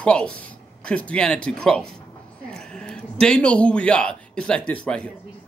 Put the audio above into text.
Cross, Christianity cross. They know who we are. It's like this right here.